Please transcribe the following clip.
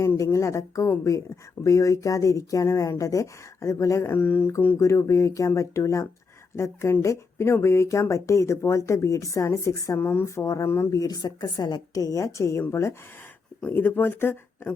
ഉണ്ടെങ്കിൽ അതൊക്കെ ഉപയോഗിക്കാതിരിക്കുകയാണ് വേണ്ടത്. അതുപോലെ കുങ്കുരു ഉപയോഗിക്കാൻ പറ്റൂല, അതൊക്കെ ഉണ്ട്. പിന്നെ ഉപയോഗിക്കാൻ പറ്റിയ ഇതുപോലത്തെ ബീഡ്സാണ് 6 mm 4 mm ബീഡ്സൊക്കെ സെലക്ട് ചെയ്യുമ്പോൾ ഇതുപോലത്തെ.